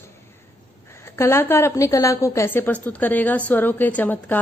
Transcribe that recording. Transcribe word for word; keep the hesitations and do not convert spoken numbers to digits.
कलाकार अपनी कला को कैसे प्रस्तुत करेगा? स्वरों के चमत्कार।